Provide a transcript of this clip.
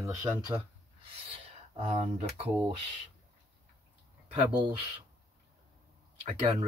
In the centre, and of course pebbles, again.